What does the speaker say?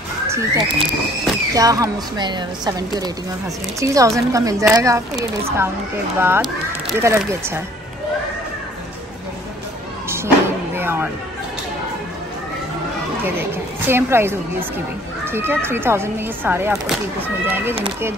ठीक है, क्या हम उसमें 70 और 80 में फंस रहे हैं। 3000 का मिल जाएगा आपको ये डिस्काउंट के बाद। ये कलर भी अच्छा है, शीन बियॉन्ड, ये देखें सेम प्राइस होगी इसकी भी, ठीक है। 3000 में ये सारे आपको 3 पीस मिल जाएंगे, जिनके।